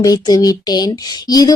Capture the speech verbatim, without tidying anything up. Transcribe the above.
வைத்து விட்டேன். இது.